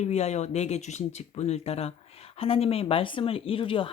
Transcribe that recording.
위하여 내게 주신 직분을 따라 하나님의 말씀을 이루려.